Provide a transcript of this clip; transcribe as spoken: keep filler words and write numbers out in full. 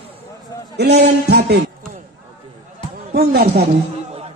Eleven thirteen. Sundar service.